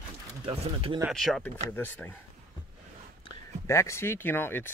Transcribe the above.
Definitely not shopping for this thing. Back seat, you know, it's